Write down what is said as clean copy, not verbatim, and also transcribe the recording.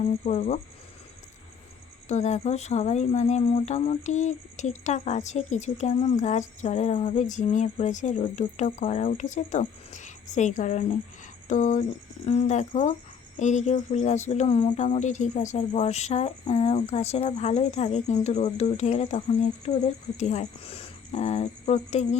আমি করব। তো দেখো সবাই মানে মোটামুটি ঠিকঠাক আছে, কিছু কেমন গাছ জলের অভাবে ঝিমিয়ে পড়েছে, রোদ্দুরটাও কড়া উঠেছে তো সেই কারণে। তো দেখো এদিকেও ফুল গাছগুলো মোটামুটি ঠিক আছে। আর বর্ষায় গাছেরা ভালোই থাকে, কিন্তু রোদ্দুর উঠে গেলে তখনই একটু ওদের ক্ষতি হয়। প্রত্যেক দিন।